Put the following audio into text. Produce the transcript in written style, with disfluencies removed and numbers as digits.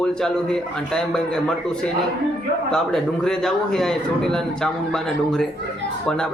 ફૂલ ચાલુ છે અને ટાઈમ બાઈમ કંઈ મળતું છે નહીં. તો આપણે ડુંગરે જવું છે અહીંયા ચોટીલાના ચામુંડબાના ડુંગરે, પણ.